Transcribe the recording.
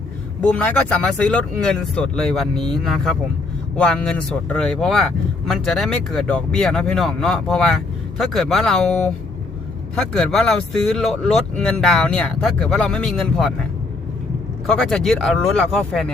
บูมน้อยก็จะมาซื้อรถเงินสดเลยวันนี้นะครับผมวางเงินสดเลย เพราะว่ามันจะได้ไม่เกิดดอกเบี้ยเนาะพี่น้องเนาะเพราะว่าถ้าเกิดว่าเราซื้อรถเงินดาวน์เนี่ย ถ้าเกิดว่าเราไม่มีเงินผ่อนน่ะ เขาก็จะยึดเอารถเราเข้าไฟแน